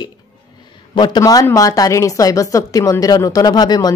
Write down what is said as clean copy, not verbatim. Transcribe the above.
ବର୍ତ୍ତମାନ ମା ତାରିଣୀ ଶୈବଶକ୍ତି ମନ୍ଦିର ନୂତନ ଭାବେ।